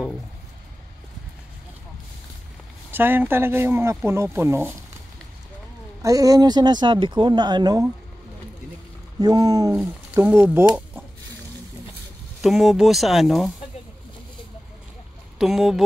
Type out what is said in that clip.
Sayang talaga yung mga puno-puno. Ay, ayan yung sinasabi ko na ano, yung tumubo. Tumubo sa ano? Tumubo.